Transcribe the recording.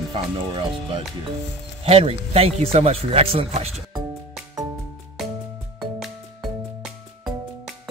Found nowhere else but here. Henry, thank you so much for your excellent question.